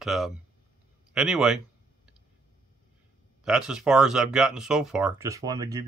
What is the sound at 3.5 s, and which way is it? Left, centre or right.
Speech, centre.